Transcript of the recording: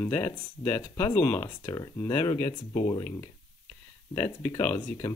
That's that PuzzleMaster never gets boring. That's because you can